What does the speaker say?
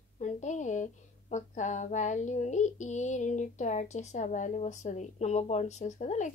అంటే ఒక వాల్యూని ఏ రెండింటితో యాడ్ చేస్తే ఆ వాల్యూ వస్తుంది. నెంబర్ బాండ్స్ తెలుసు కదా, లైక్.